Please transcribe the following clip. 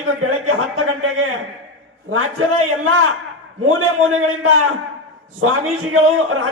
ಬೆಳಗ್ಗೆ 10 ಗಂಟೆಗೆ ರಾಜ್ಯದ ಎಲ್ಲಾ ಮೂಲೆ ಮೂಲೆಗಳಿಂದ ಸ್ವಾಮೀಜಿಗಳು.